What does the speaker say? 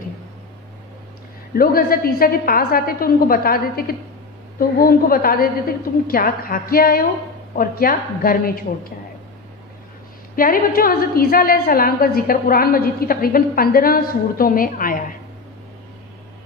लोग हज़रत ईसा के पास आते तो उनको बता देते कि तो वो उनको बता देते थे कि तुम क्या खा के आए हो और क्या घर में छोड़ के आए हो। प्यारे बच्चों, हज़रत ईसा अलैहिस्सलाम का जिक्र कुरान मजीद की तकरीबन 15 सूरतों में आया है।